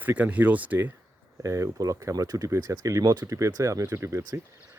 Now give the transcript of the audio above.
African heroes day উপলক্ষে আমরা ছুটি পেয়েছি আজকে। লিমাও ছুটি পেয়েছে, আমিও ছুটি পেয়েছি।